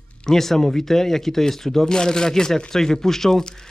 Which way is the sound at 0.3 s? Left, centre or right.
Centre.